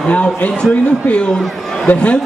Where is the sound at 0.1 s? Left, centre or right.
Left.